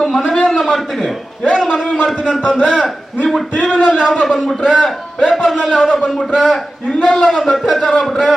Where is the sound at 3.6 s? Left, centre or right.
Centre.